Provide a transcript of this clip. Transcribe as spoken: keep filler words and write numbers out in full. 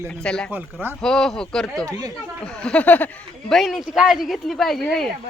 चला. कॉल करा. हो हो करतो. बहिणीची काळजी घेतली पाहिजे होय.